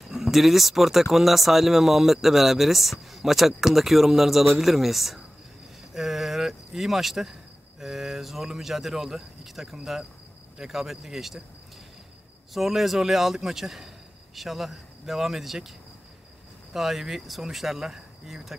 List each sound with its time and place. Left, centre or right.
0.1 s speech: centre
5.9 s a sound: centre
7.8 s speech: centre
12.5 s speech: centre
16.7 s speech: centre